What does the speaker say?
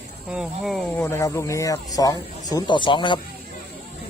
โอ้โหนะครับลูกนี้ครับ2-0-2นะครับ